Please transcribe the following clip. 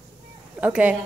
Okay.